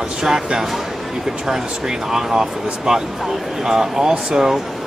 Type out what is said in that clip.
Distract them, you can turn the screen on and off with this button. Also,